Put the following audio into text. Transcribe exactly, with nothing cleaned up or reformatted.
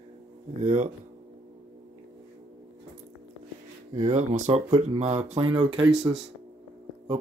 Yeah. Yeah, I'm gonna start putting my Plano cases up.